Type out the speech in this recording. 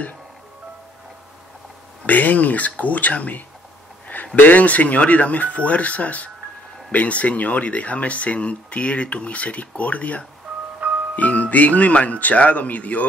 Ven y escúchame. Ven, Señor, y dame fuerzas. Ven, Señor, y déjame sentir tu misericordia. Indigno y manchado, mi Dios.